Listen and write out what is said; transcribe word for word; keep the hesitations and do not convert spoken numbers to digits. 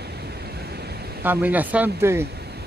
Amenazante.